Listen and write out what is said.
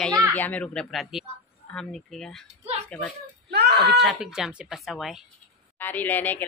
गया, हमें रुक रहा पूरा हम निकल गया। उसके बाद अभी ट्रैफिक जाम से फंसा हुआ है गाड़ी लेने के।